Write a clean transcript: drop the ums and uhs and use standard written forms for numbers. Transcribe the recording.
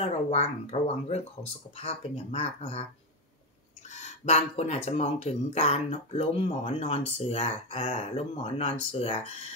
ระวังเรื่องของสุขภาพเป็นอย่างมากนะคะ บางคนอาจจะมองถึงการล้มหมอนนอนเสือ ล้มหมอนนอนเสือ